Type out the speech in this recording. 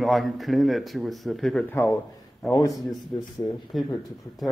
I can clean it with a paper towel. I always use this paper to protect.